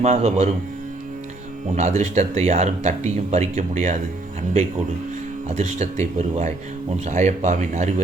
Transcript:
வரும். உன் அதிர்ஷ்டத்தை யாரும் தட்டியும் பறிக்க முடியாது. அன்பை கொடு, அதிர்ஷ்டத்தை பெறுவாய். உன் சாய்பாபாவின் அறிவுரை.